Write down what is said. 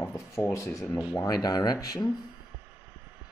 Of the forces in the y direction.